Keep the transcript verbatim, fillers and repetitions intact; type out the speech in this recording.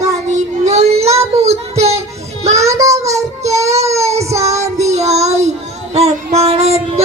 നിന്നുള്ള മുത്ത് മാനവർക്ക് ശാന്തിയായി വന്നണഞ്ഞ.